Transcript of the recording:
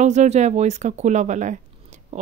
Trouser जो है वो इसका खुला वाला है।